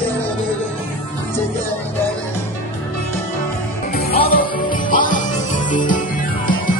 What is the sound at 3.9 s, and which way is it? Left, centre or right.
Music, left.